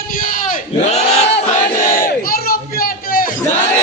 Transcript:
न्याय मिळालाच पाहिजे. आरोपी.